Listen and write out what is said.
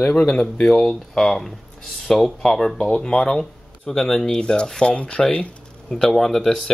Today we're gonna build soap powerboat model. So we're gonna need a foam tray, the one that they sell.